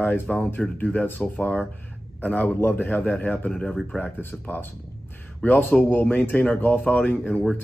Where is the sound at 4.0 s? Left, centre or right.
Left.